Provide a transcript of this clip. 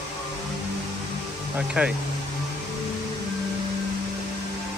Okay.